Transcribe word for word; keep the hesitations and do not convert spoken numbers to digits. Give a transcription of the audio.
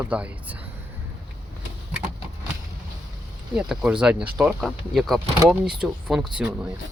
Складається. Є також задня шторка, яка повністю функціонує.